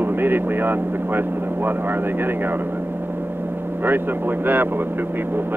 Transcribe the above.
Immediately on to the question of what are they getting out of it. Very simple example. If two people say,